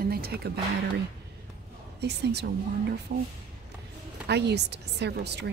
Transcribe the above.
And they take a battery. These things are wonderful. I used several strings.